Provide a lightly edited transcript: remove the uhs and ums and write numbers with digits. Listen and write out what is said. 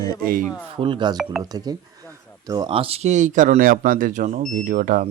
এই ফুল গাছগুলো থেকে। তো আজকে এই কারণে আপনাদের জন্য ভিডিওটা।